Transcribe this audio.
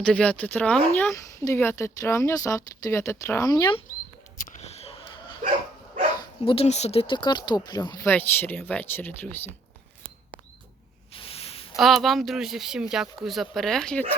9 травня, 9 травня, завтра 9 травня. Будемо садити картоплю ввечері, друзі. А вам, друзі, всім дякую за перегляд.